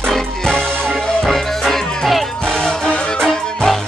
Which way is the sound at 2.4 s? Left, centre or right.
Left.